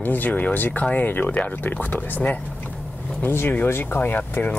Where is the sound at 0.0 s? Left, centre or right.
Left.